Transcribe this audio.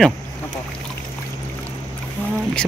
No? Opo. Ah, ibig.